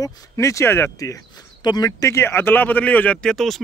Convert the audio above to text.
नीचे आ जाती है। तो मिट्टी की अदला बदली हो जाती है, तो उसमें।